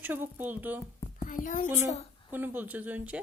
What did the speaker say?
Çabuk buldu. Palyaço. Bunu bulacağız önce.